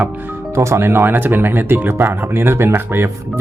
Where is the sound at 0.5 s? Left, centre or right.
Right.